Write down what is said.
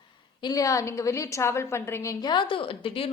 இல்லையா? நீங்க வெளியே டிராவல் பண்றீங்க, எங்கேயாவது திடீர்னு.